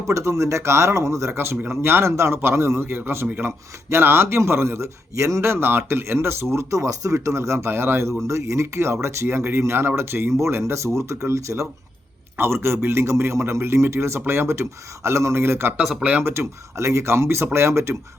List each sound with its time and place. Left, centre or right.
0.1 s speech: right
1.3 s speech: right
9.2 s speech: right
12.4 s speech: right
15.8 s speech: centre
16.2 s speech: right